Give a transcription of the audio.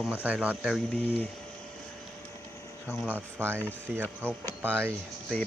มาใส่หลอด LED ช่องหลอดไฟเสียบเข้าไปติด